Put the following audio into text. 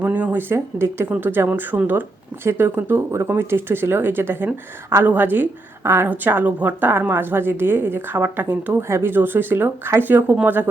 লোভনীয় হয়েছে, দেখতে কিন্তু যেমন সুন্দর, খেতেও কিন্তু ওরকমই টেস্ট হয়েছিল। এই যে দেখেন আলু ভাজি আর হচ্ছে আলু ভর্তা আর মাছ ভাজি দিয়ে এই যে খাবারটা কিন্তু হেভি জোস হয়েছিল, খাইছিও খুব মজা করে।